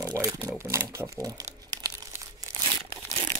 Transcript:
My wife can open a couple.